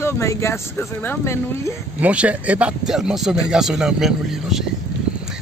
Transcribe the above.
Somèy gason se nan men nou li ye. Monchè, e pa tèlman somèy gason nan men nou li ye non cheri.